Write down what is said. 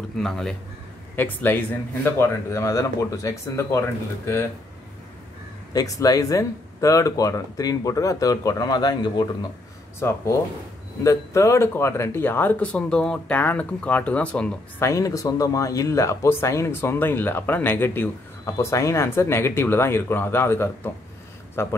கொடுத்துருந்தாங்களே, X lies in எந்த quadrant, நம்ம அதெல்லாம் போட்டு வச்சோம். எக்ஸ் எந்த குவாட்ரண்ட்டில் இருக்குது? X lies in third quadrant, த்ரீன்னு போட்டிருக்கா, தேர்ட் குவாட்ரண்ட். நம்ம அதான் இங்கே போட்டிருந்தோம். ஸோ அப்போது இந்த தேர்டு குவாட்ரண்ட் யாருக்கு சொந்தம்? டேனுக்கும் காட்டுக்கு தான் சொந்தம். சைனுக்கு சொந்தமா? இல்லை. அப்போது சைனுக்கு சொந்தம் இல்லை, அப்போனா நெகட்டிவ். அப்போ சைன் ஆன்சர் நெகட்டிவ்ல தான் இருக்கணும், அதான் அதுக்கு அர்த்தம். ஸோ அப்போ